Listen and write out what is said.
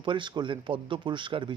সুপারিশ করলেন পদ্ম পুরস্কার।